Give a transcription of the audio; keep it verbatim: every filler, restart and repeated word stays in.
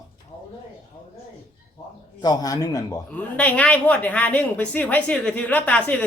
เก้าหาหนึ่งนั่นบ่ มันได้ง่ายโพดหาหนึ่งไปซื้อไผซื้อก็ถือรับตาซื้อก็